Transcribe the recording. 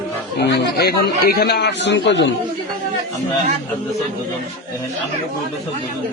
এখন এখানে আসছেন কয়জন? আমরা আজকে 14 জন, এখানে আমাদের গ্রুপে 14 জন।